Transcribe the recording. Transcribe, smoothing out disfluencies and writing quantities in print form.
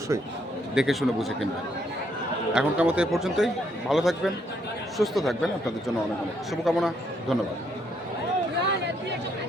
অবশ্যই দেখে শুনে বুঝে কিনবেন। এখনকার মতো এ পর্যন্তই। ভালো থাকবেন, সুস্থ থাকবেন। আপনাদের জন্য অনেক অনেক শুভকামনা। ধন্যবাদ।